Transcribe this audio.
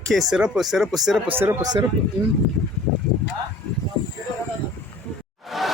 Okay, சிறப்பு சிறப்பு சிறப்பு சிறப்பு சிறப்பு.